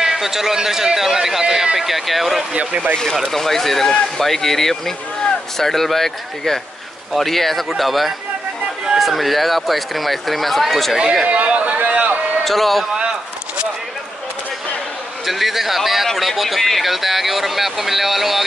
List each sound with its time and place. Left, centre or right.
0.0 s a man's voice: centre
2.5 s speech: right
3.3 s speech: centre
11.2 s speech: right
12.4 s speech: centre
15.2 s speech: centre